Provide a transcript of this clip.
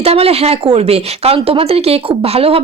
রীতা বলে হ্যাঁ করবে, কারণ তোমাদেরকে খুব ভালোভাবে।